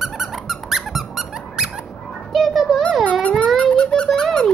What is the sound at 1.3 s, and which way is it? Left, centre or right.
Squeak, centre.